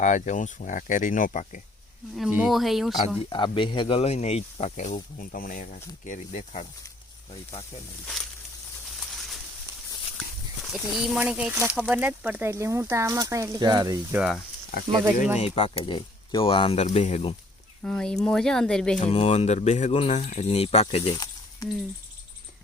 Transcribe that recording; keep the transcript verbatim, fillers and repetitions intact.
આ જે હું શું આ કેરી નો પાકે. મોહ હે ઊંચો. આ જે આ બે ગલ હોય ને એ જ પાકે. એવું હું તમને એક આખી કેરી દેખાડું તો એ પાકે ને ઈ. એટલે ઈ મને કઈ એટલા ખબર નથી પડતા, એટલે હું તો આમાં કઈ એટલે ચાર ઈ જો આ આ કેરી હોય ને એ પાકે જાય. જો આ અંદર બેહે ગું. હા, એ મોહ છે અંદર બેહે. મો અંદર બેહે ગું ને એટલે એ પાકે જાય. હમ.